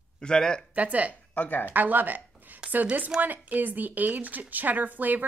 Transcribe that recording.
Is that it? That's it. Okay. I love it. So this one is the aged cheddar flavor.